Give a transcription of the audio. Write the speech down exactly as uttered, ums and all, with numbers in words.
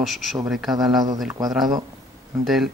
Sobre cada lado del cuadrado del.